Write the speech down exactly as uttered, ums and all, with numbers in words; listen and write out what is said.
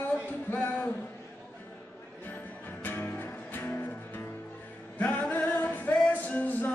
To cloud. Diamond faces.